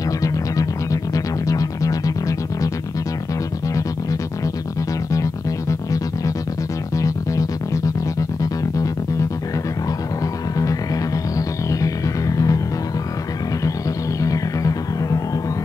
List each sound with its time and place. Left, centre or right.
1.1 s music: left
5.1 s music: left
10.5 s music: left
13.7 s music: left